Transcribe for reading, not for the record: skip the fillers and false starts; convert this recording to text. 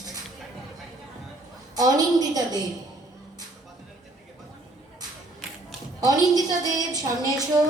অনিন্দিতা দেব। অনিন্দিতা দেব, সামনে এসো।